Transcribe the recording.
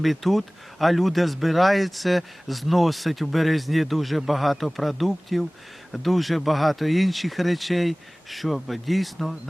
Тут, а люди збираються, зносять у Березні дуже багато продуктів, дуже багато інших речей, щоб дійсно.